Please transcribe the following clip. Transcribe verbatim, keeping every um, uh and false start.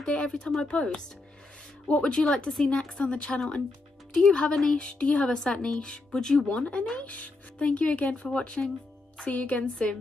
Every time I post. What would you like to see next on the channel? And do you have a niche? Do you have a set niche? Would you want a niche? Thank you again for watching. See you again soon.